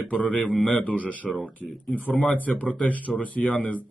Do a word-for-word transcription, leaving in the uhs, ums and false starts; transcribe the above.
Прорив не дуже широкий. Інформація про те, що росіяни